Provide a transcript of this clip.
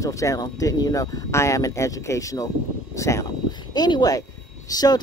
Channel. Didn't you know I am an educational channel? Anyway, show.